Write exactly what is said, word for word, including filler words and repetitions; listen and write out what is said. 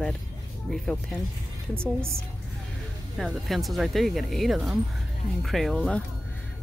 Red refill pen pencils. Now the pencils right there, you get eight of them. And Crayola.